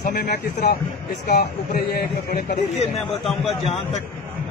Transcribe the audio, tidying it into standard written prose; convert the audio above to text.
समय में किस तरह इसका ऊपर ये एक बड़े कदम। देखिए, मैं बताऊंगा जहां तक।